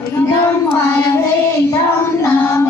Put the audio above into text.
Idam mai he idam na.